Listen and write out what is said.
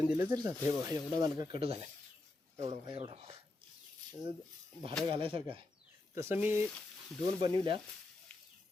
दिलं तरी चालतं. हे बघा, एवढा दांडका कट झाला, एवढा बघा, एवढा भाडं घालायसारखं आहे. तसं मी दोन बनवल्या.